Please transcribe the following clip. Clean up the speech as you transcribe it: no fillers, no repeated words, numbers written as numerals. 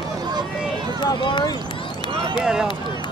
Good job, Ari. I can't help it.